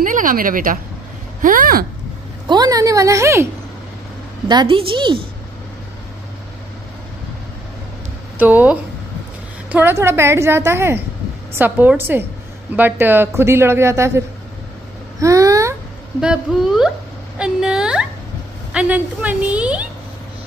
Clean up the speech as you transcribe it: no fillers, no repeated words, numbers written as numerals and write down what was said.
लगा मेरा बेटा। हाँ, कौन आने वाला है? दादी जी। तो थोड़ा थोड़ा बैठ जाता है सपोर्ट से, बट खुद ही लड़क जाता है फिर। हाँ बाबू, अन्ना, अनंत मणि।